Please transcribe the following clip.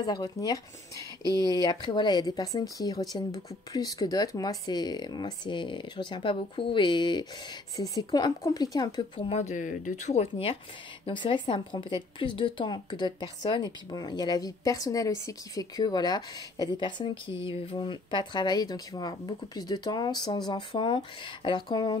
À retenir. Et après voilà, il y a des personnes qui retiennent beaucoup plus que d'autres. Moi c'est, je retiens pas beaucoup et c'est compliqué un peu pour moi de tout retenir. Donc c'est vrai que ça me prend peut-être plus de temps que d'autres personnes. Et puis bon, il y a la vie personnelle aussi qui fait que voilà, il y a des personnes qui vont pas travailler, donc qui vont avoir beaucoup plus de temps, sans enfants. Alors quand